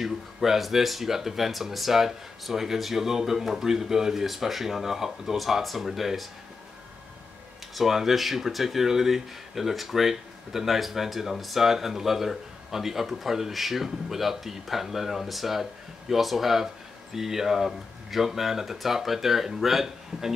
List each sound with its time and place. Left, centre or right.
0.0 s speech: centre
7.7 s speech: centre